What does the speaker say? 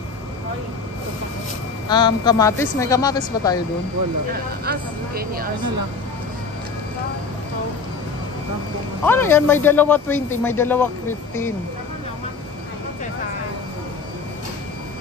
Kamatis? May kamatis ba tayo doon? Wala. Ano lang? Ano yan? May dalawa 20, may dalawa 15.